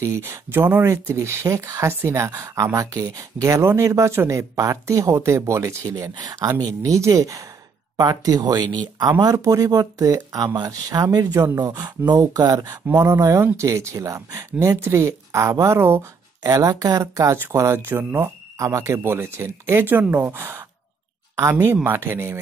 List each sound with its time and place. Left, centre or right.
0.0 s speech: right
6.8 s speech: right
9.2 s speech: right
21.8 s speech: right